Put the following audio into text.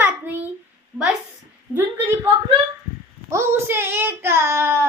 बात नहीं, बस झुनकुरी पकड़ो और उसे एक।